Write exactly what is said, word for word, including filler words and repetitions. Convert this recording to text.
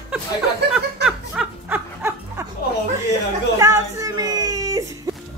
Oh yeah, go. Go Simmy's.